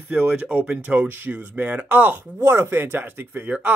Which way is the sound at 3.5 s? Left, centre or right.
Right.